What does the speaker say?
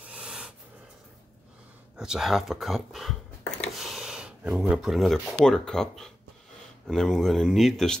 That's a half a cup. And we're going to put another quarter cup. And then we're going to knead this.